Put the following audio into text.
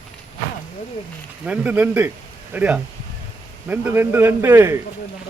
നെണ്ട് നെണ്ട് റെഡിയാ, നെണ്ട് നെണ്ട് നെണ്ട്.